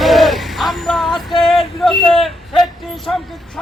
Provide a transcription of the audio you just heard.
আমরা আজকে এর বিরুদ্ধে একটি সংক্ষিপ্ত।